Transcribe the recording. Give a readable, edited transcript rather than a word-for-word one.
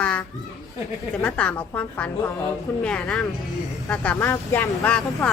จะมาตามเอาความฝันของคุณแม่นำแล้วก็มาย้ำว่าคุณพ่อ